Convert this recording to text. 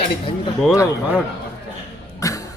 짜릿합니다. 뭐라고 말할.